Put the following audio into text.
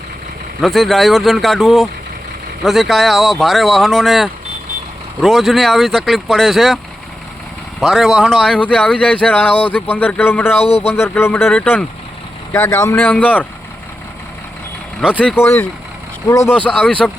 નથી ડાયવર્ઝન કાઢવું, નથી કાંઈ. આવા ભારે વાહનોને રોજની આવી તકલીફ પડે છે. ભારે વાહનો અહીં સુધી આવી જાય છે. રાણાવાવથી 15 કિલોમીટર આવવું, 15 કિલોમીટર રિટર્ન, કે આ ગામની અંદર નથી કોઈ સ્કૂલો બસ આવી શકતી.